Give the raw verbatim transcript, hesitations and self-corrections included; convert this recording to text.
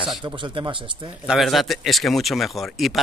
Exacto, pues el tema es este. El coche La verdad es que mucho mejor. Y para